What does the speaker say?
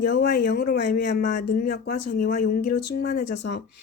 여호와의 영으로 말미암아 능력과 정의와 용기로 충만해져서.